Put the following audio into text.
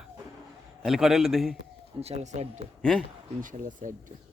তাহলে করে এলো দেখি। ইনশাল্লাহ চারটে। হ্যাঁ। ইনশাল্লাহ চারটে।